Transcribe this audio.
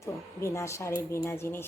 তো বিনা সারে বিনা জিনিস।